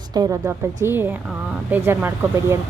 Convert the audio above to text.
ಅಷ್ಟೇ ಇರೋದು ಅಪ್ಪಾಜಿ, ಬೇಜಾರು ಮಾಡ್ಕೋಬೇಡಿ ಅಂತ.